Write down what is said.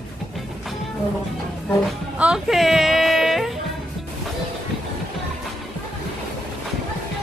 โอเค.